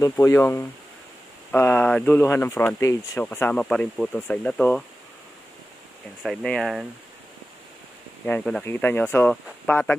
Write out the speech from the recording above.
Doon po yung duluhan ng frontage. So kasama pa rin po itong side na to. Yung side na yan. Yan, kung nakita nyo. So patag.